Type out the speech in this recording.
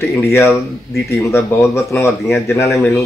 انڈیا دی ٹیم دا بہت بہت دھنوادی ہاں، جنہاں نے مینوں۔